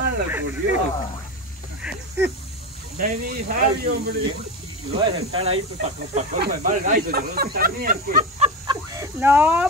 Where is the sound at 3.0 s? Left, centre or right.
Right.